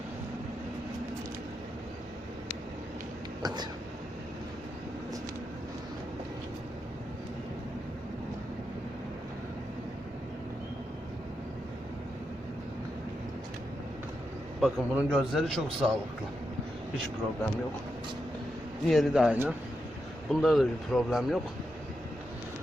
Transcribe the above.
Evet. Bakın bunun gözleri çok sağlıklı. Hiç problem yok. Diğeri de aynı. Bunda da bir problem yok.